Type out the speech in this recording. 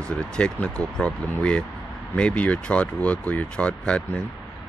Is it a technical problem where maybe your chart work or your chart patterning